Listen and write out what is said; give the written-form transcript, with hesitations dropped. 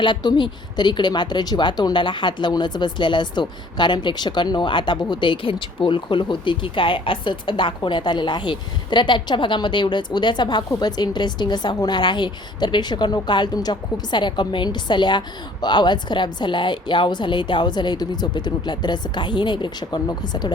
तुम्ही. तर इकडे मात्र जीवा तोंडाला हात लावूनच बसलेला असतो, कारण प्रेक्षकांनो, आता बहुतेक ह्यांची पोलखोल होती की काय असंच दाखवण्यात आलेलं आहे. तर आता आजच्या भागामध्ये एवढंच. उद्याचा भाग खूपच इंटरेस्टिंग असा होणार आहे. तर प्रेक्षकांनो, काल तुमच्या खूप साऱ्या कमेंट्स आल्या, आवाज खराब झाला, याव झालंय, त्याव झालंय, तुम्ही झोपेतून उठला. तर असं काही नाही प्रेक्षकांनो, घसा थोडा.